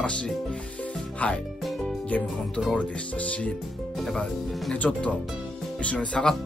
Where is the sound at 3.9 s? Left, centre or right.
Centre.